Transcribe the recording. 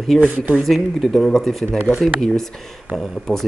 Here is decreasing, the derivative is negative, here is positive.